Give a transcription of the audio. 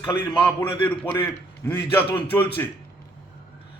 খালির মা বোনেদের উপরে নির্যাতন চলছে।